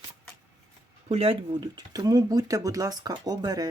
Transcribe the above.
Пулять будуть. Тому будьте, будь ласка, обережні.